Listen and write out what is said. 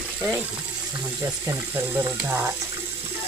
Okay, so I'm just going to put a little dot.